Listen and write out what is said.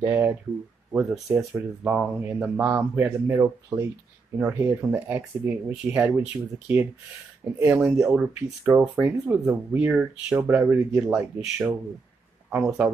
Dad who was obsessed with his lawn, and the mom who had a metal plate in her head from the accident which she had when she was a kid, and Ellen, the older Pete's girlfriend. This was a weird show, but I really did like this show. Almost all.